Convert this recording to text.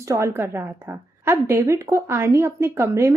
Install कर रहा था। अब डेविड को आर्नी अपने कमरे में।